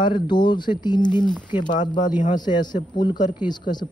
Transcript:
हर 2 से 3 दिन के बाद यहाँ से ऐसे पुल करके इसको ऐसे।